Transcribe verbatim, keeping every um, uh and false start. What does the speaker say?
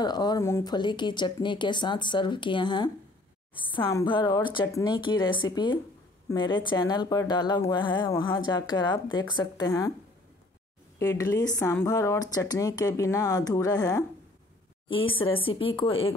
और मूंगफली की चटनी के साथ सर्व किए हैं। सांभर और चटनी की रेसिपी मेरे चैनल पर डाला हुआ है, वहां जाकर आप देख सकते हैं। इडली सांभर और चटनी के बिना अधूरा है। इस रेसिपी को एक।